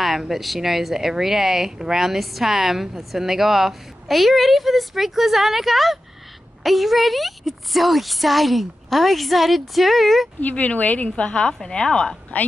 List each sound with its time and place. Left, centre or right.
0.0 s speech: centre
10.4 s speech: left
11.1 s a woman's voice: centre